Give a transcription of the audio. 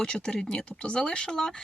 4 дні. Тобто залишила.